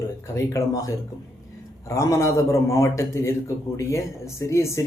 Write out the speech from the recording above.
கதைக்களமாக இருக்கும். ராமநாதபுரம் மாவட்டத்தில் இருக்கக்கூடிய சிறிய சிறிய.